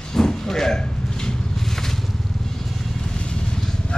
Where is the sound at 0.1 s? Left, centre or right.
Centre.